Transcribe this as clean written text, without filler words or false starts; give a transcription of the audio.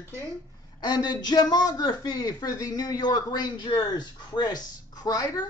King. And a gemography for the New York Rangers, Chris Kreider.